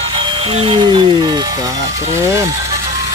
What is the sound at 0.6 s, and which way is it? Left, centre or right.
Speech, centre.